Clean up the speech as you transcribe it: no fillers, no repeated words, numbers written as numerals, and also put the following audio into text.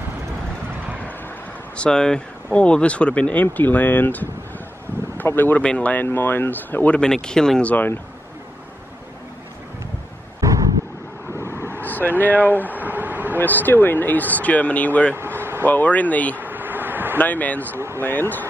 So all of this would have been empty land, probably would have been landmines, it would have been a killing zone. So now we're still in East Germany, we're in the no man's land.